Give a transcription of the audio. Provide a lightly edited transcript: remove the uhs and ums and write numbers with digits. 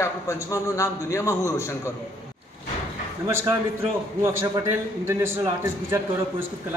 આપણું પંચમહાલનું નામ દુનિયામાં હું રોશન કરું. નમસ્કાર મિત્રો, હું અક્ષય પટેલ, ઇન્ટરનેશનલ આર્ટિસ્ટ, ગુજરાત ગૌરવ પુરસ્કૃત કલા.